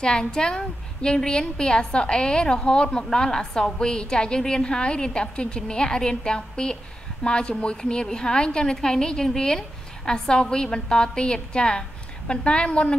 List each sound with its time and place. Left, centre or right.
0.0 s a woman's voice: centre